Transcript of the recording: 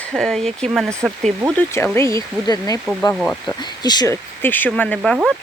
Які в мене сорти будуть, але їх буде не побагато. Тих, що в мене багато,